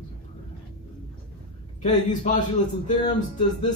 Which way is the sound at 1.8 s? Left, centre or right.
Left.